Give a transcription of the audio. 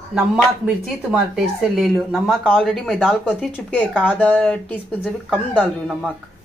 नमक मिर्ची तुम्हारे टेस्ट से ले लो। नमक ऑलरेडी मैं डाल को थी, चुपके एक आधा टीस्पून से भी कम डाल रही हूँ नमक।